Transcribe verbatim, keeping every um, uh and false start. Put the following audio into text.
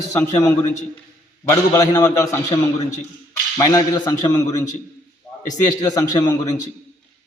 సంక్షేమం గురించి, బడుగు బలహీన వర్గాల సంక్షేమం గురించి, మైనారిటీల సంక్షేమం గురించి, ఎస్సీ ఎస్టీల సంక్షేమం గురించి.